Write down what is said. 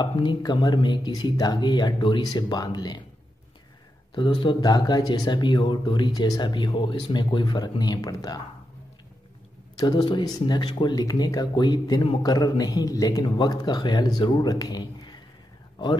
अपनी कमर में किसी धागे या डोरी से बांध लें। तो दोस्तों धागा जैसा भी हो, डोरी जैसा भी हो, इसमें कोई फ़र्क नहीं पड़ता। तो दोस्तों इस नक्श को लिखने का कोई दिन मुकर्रर नहीं, लेकिन वक्त का ख्याल ज़रूर रखें। और।